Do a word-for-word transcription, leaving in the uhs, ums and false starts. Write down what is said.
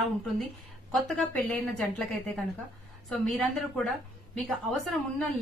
ఉంటుంది కొత్తగా పెళ్ళైన జంటలకైతే కనుక. సో మీరందరూ కూడా మీకు అవసరం ఉన్న.